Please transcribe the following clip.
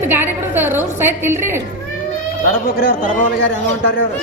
ಗಾಡಿ ಬಿಡೋದು ರೌರ್ ಸಹಿತ ಇಲ್ರಿ. ತರಬೇಕ್ರಿ ಅವ್ರು, ತರಬವಲ್ಗ್ಯಾರ ಹೆಂಗ ಹೊಂಟಾರ್ರಿ ಅವ್ರು.